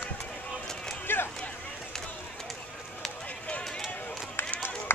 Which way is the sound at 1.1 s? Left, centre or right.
Left.